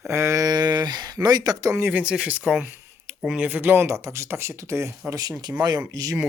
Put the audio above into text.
No i tak to mniej więcej wszystko u mnie wygląda. Także tak się tutaj roślinki mają i zimują.